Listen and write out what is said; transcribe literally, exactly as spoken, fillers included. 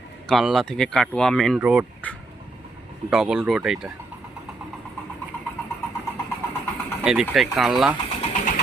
কালনা থেকে Katwa main road, double road এইটা। এদিকটাই কালনা।